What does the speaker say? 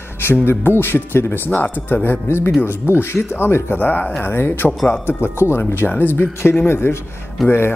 Şimdi bullshit kelimesini artık tabii hepimiz biliyoruz. Bullshit Amerika'da yani çok rahatlıkla kullanabileceğiniz bir kelimedir ve